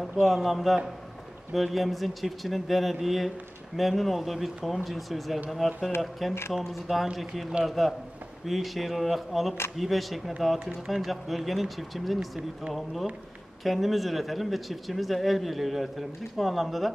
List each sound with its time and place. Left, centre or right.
0.0 s a man's voice: centre
13.7 s speech: centre